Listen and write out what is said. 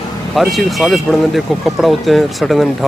ہر چیز خالص بݨیندن۔ ݙیکھو کپڑا اتے سٹیندن۔